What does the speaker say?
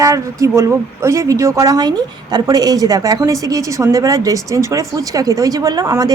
আর কি বলবো, ওই যে ভিডিও করা হয়নি। তারপরে এই যে দেখো এখন এসে গিয়েছি সন্ধেবেলা ড্রেস চেঞ্জ করে ফুচকা খেতে। ওই যে বললাম আমাদের।